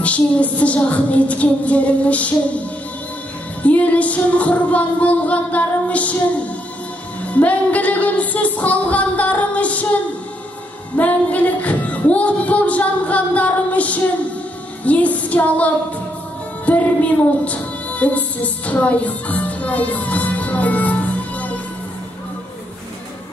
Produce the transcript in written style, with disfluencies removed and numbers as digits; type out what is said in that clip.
Жеңісті жақын еткендерің үшін, ел үшін құрбан болғандарың үшін, мәңгілік үнсіз қалғандарың үшін, мәңгілік от боп жанғандарың үшін еске алып бір минут үнсіз тұрайық, тұрайық, тұрайық.